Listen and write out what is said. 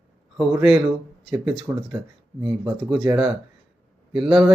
హుర్రేలు చెప్పించుకుంటుందట. నీ బతుకు జడ. పిల్లల.